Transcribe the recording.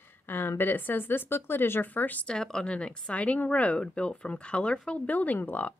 But it says this booklet is your first step on an exciting road built from colorful building blocks.